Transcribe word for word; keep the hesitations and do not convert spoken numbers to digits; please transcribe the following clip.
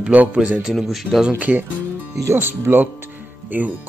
Block President Tinubu, she doesn't care. He just blocked.